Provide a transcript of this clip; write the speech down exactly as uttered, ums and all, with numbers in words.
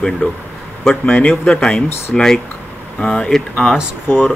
Window. But many of the times, like uh, it asks for.